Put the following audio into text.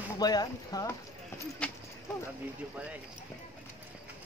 Mo ba yan? Ha? Video pala eh.